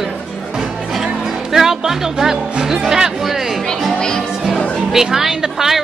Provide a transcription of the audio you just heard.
They're all bundled up. Scoot that way. Behind the pirate.